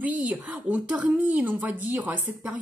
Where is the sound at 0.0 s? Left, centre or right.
Right.